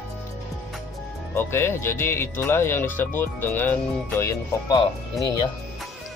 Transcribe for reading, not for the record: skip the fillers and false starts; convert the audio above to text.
Oke, jadi itulah yang disebut dengan join couple ini ya.